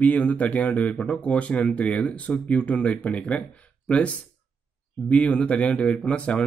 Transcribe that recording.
B வந்து 13 divide பண்ணுறோம், கோஷன் என்னன்னு தெரியாது. ஸோ Q2 right பண்ணிக்கிறேன். ப்ளஸ் பி வந்து 13 டிவைட் பண்ணால் 7.